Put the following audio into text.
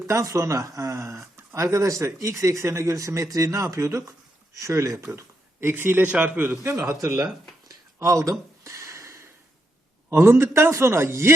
Sonra arkadaşlar x eksenine göre simetriyi ne yapıyorduk? Şöyle yapıyorduk. Eksiyle çarpıyorduk değil mi? Hatırla. Aldım. Alındıktan sonra y